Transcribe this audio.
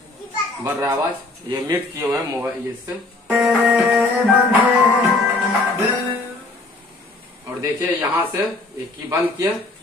बढ़ रहा आवाज, ये म्यूट किए हुए हैं मोबाइल इससे। और देखिए यहाँ से ये की बंद किया।